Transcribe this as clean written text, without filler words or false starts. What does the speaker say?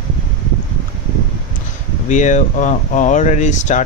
We have already started.